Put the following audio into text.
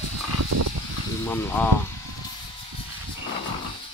គឺមុំល្អ។